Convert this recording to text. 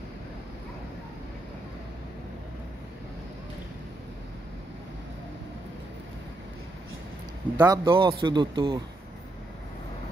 Dá dó, seu doutor.